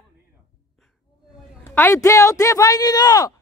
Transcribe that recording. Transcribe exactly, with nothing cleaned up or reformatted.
Aí T, é o T, vai, Nino!